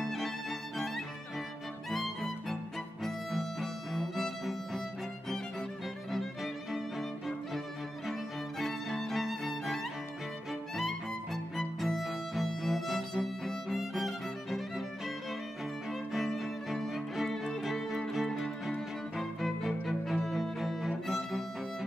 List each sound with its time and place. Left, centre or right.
0.0 s music: centre
2.5 s music: centre
6.1 s violin: centre
8.1 s music: centre
11.5 s music: centre
15.9 s violin: centre
17.2 s music: centre